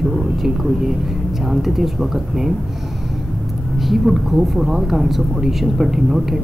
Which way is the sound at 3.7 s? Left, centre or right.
Centre.